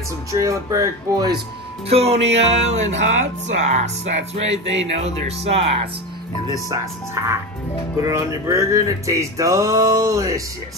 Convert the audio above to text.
Some Trailer Park Boys Coney Island hot sauce. That's right, they know their sauce. And this sauce is hot. Put it on your burger and it tastes delicious.